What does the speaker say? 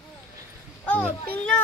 Oh,